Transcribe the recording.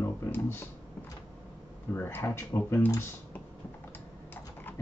Opens. The rear hatch opens.